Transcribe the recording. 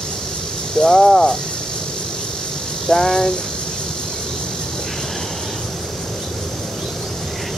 12、3。